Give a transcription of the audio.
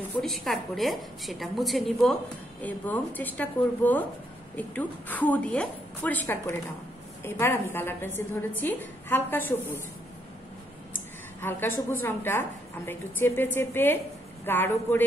পরিষ্কার করে সেটা মুছে নিব এবং চেষ্টা করব একটু ফু দিয়ে পরিষ্কার করে নেওয়া। এবার আমি কালার পেন্সিল ধরেছি হালকা সবুজ। হালকা সবুজ রংটা আমরা একটু চেপে চেপে গাঢ় করে।